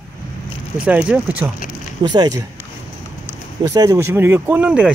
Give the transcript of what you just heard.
요 사이즈, 그쵸? 요 사이즈 보시면 이게 꽂는 데가.